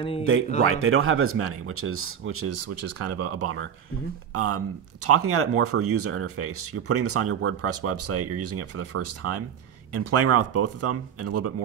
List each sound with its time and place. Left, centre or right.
0.2 s speech: right